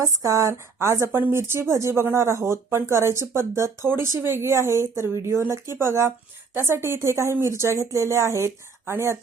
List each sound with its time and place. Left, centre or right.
0.0 s speech: right